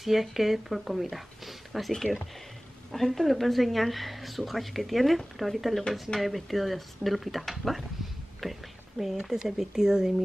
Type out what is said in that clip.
Si es que es por comida. Así que ahorita les voy a enseñar su hash que tiene, pero ahorita les voy a enseñar el vestido de Lupita, ¿va? Espérenme. Miren, este es el vestido de mi